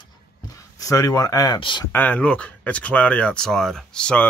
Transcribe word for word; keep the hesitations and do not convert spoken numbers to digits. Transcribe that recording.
thirty-one amps, and look, it's cloudy outside. So.